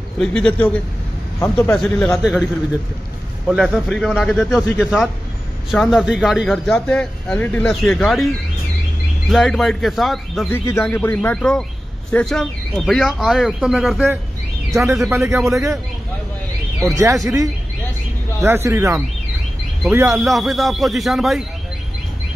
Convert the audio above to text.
Fridge भी देते होगे, हम तो पैसे नहीं लगाते, घड़ी फिर भी देते हैं और लाइसेंस फ्री में बना के देते हैं। उसी के साथ शानदार सी गाड़ी घर जाते, LED less ये गाड़ी लाइट वाइट के साथ, नजदीकी जहांगीरपुरी मेट्रो स्टेशन। और भैया आए उत्तम नगर से, जाने से पहले क्या बोलेंगे? और जय श्री राम। तो भैया अल्लाह हाफिज आपको जीशान भाई।